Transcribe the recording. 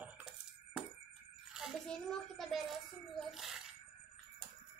Habis ini mau kita beresin guys.